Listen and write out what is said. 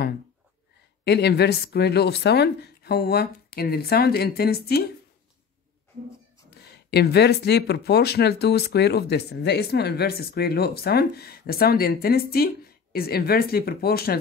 إيه ال inverse square law of sound؟ هو ان ال sound intensity inversely proportional to square of distance. ده اسمه inverse square law of sound. The sound intensity is inversely proportional.